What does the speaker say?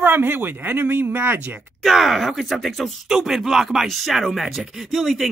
I'm hit with enemy magic. Gah, how could something so stupid block my shadow magic? The only thing